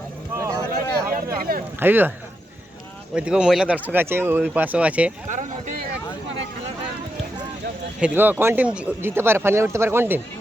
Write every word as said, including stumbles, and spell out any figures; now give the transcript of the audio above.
হাইবা। ওইদিকেও মহিলা দর্শক আছে, ওই পাশেও আছে। এদিকেও কোন টিম জিততে পারে, ফাইনাল উঠতে পারে কোন টিম?